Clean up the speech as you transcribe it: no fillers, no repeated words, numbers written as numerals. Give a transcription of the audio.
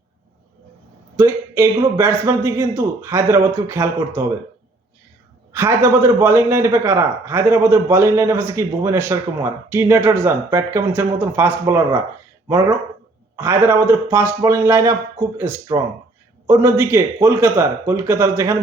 তো এগুলো ব্যাটসম্যান দিকে কিন্তু হায়দ্রাবাদকে খেয়াল করতে হবে। হায়দ্রাবাদের বোলিং লাইন আপে কারা? হায়দ্রাবাদের বোলিং লাইন আছে কি ভুবনেশ্বর কুমার, টি নটরাজন, প্যাট কামিন্সের মতন ফাস্ট বোলাররা। মনে করো হায়দ্রাবাদের fast bowling line up খুব স্ট্রং। অন্যদিকে কলকাতার যেখানে